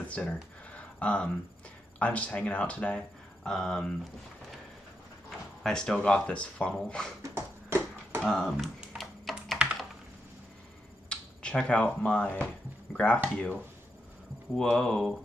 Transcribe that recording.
It's dinner. I'm just hanging out today. I still got this funnel. Check out my Graph View. Whoa.